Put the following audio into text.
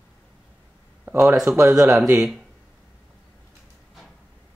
Ô, lại xuống bờ làm gì?